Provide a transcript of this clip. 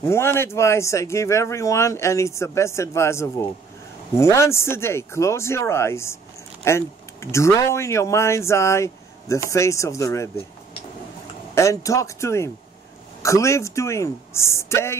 One advice I give everyone, and it's the best advice of all. Once a day, close your eyes and draw in your mind's eye the face of the Rebbe. And talk to him. Cleave to him. Stay.